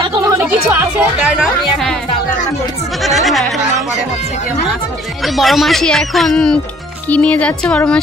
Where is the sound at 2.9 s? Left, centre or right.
Centre.